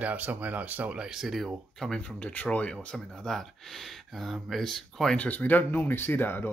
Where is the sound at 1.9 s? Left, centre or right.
Centre.